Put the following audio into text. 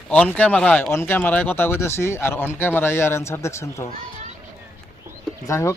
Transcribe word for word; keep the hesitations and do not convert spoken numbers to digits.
On ক্যামেরায় on ক্যামেরায় কথা কইতেছি আর অন ক্যামেরায় ইয়ার অ্যান্সার দেখছেন তো। যাই হোক।